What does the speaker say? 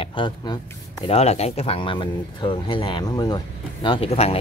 Hơn đó. Thì đó là cái phần mà mình thường hay làm á mọi người. Đó thì cái phần này.